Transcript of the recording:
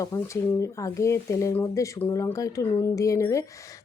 তখন চিংড়ি আগে তেলের মধ্যে শুকনো লঙ্কা একটু নুন দিয়ে নেবে।